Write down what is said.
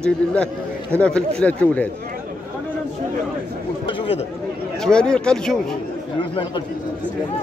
لله هنا في الثلاث أولاد. 80 قل جوج.